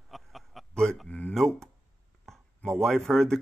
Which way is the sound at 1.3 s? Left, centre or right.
Centre.